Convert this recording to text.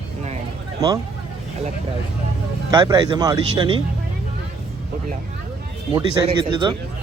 नाही. मग? अलग प्राइस. काय प्राईस आहे मग 250 आणि? कुठला? मोठी साईज घेतली तर?